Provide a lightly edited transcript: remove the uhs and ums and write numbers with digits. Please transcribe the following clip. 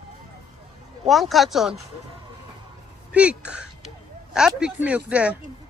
One carton. Peak. That Peak milk there.